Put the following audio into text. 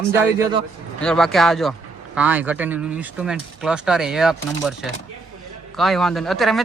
સમજાવી દો તો. બાકી આ જો કાંઈ ઘટે નહીં, ઇન્સ્ટ્રુમેન્ટ ક્લસ્ટર એક નંબર છે, કાંઈ વાંધો નહીં. અત્યારે.